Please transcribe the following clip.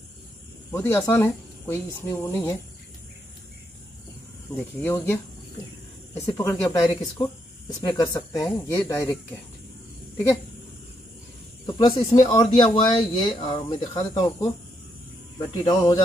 बहुत ही आसान है, कोई इसमें वो नहीं है। देखिए ये हो गया, ऐसे पकड़ के आप डायरेक्ट इसको स्प्रे कर सकते हैं, ये डायरेक्ट है, ठीक है। तो प्लस इसमें और दिया हुआ है, ये मैं दिखा देता हूँ आपको। बैटरी डाउन हो जा।